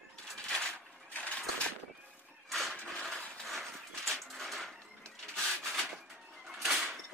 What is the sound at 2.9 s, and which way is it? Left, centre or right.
Horse, centre.